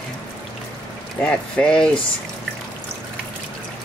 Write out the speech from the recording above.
That face.